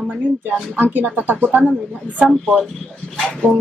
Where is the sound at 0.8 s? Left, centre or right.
Right.